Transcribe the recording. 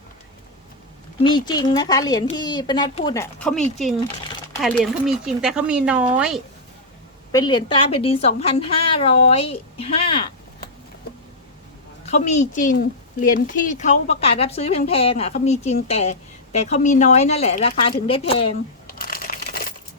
มีจริงนะคะ เหรียญที่ป้านัทพูดน่ะเขามีจริงค่ะเหรียญเขามีจริง แต่เขามีน้อย เป็นเหรียญตราแผ่นดิน2505เขามีจริง เหรียญที่เขาประกาศรับซื้อแพงๆอ่ะเขามีจริงแต่เขามีน้อยนั่นแหละ ราคาถึงได้แพง